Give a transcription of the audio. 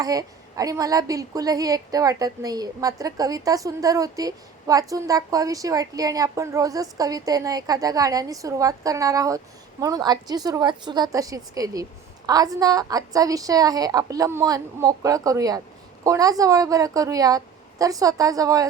आहे आणि मला बिलकुलही एकटं वाटत नाही आहे. मात्र कविता सुंदर होती, वाचून दाखवावीशी वाटली आणि आपण रोजच कवितेनं एखाद्या गाण्याने सुरुवात करणार आहोत, म्हणून आजची सुरुवातसुद्धा तशीच केली. आज ना आजचा विषय आहे आपलं मन मोकळं करूयात. कोणाजवळ बरं करूयात? तर स्वतःजवळ.